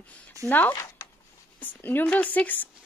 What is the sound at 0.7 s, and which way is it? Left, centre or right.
Speech, left.